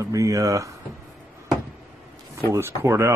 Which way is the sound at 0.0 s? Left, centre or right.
Right.